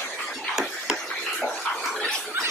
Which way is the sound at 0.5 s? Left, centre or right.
Centre.